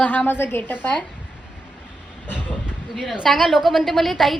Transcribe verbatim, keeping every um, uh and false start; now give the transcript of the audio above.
हा माझा गेटअप आहे. सांगा, लोक म्हणते मला ताई.